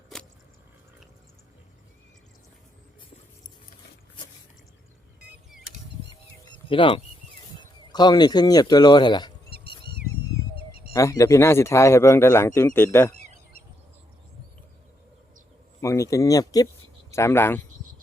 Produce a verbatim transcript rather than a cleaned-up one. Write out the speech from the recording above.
พี่น้อง คลองนี่คือเงียบตัวโลเท่าล่ะ ฮะเดี๋ยวพี่หน้าสิท้ายให้เบิ่งด้านหลังจิ้มติดเด้อ มองนี่ก็เงียบกิ๊บสามหลัง